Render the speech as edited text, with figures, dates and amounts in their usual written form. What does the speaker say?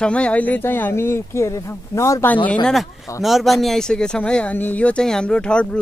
है। अहिले चाहिँ हामी के अरे ठाउँ नरपानी होइन र, नरपानी आइसकेछौँ है। अनि यो चाहिँ हाम्रो थर्ड।